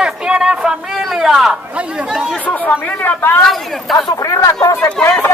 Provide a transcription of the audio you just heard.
Tienen familia y sus familias van a sufrir las consecuencias.